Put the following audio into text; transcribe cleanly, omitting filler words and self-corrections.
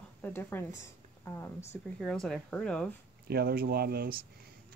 The different superheroes that I've heard of. Yeah, there's a lot of those.